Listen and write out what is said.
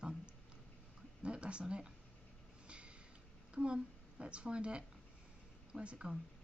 Gone. Nope, that's not it. Come on, let's find it. Where's it gone?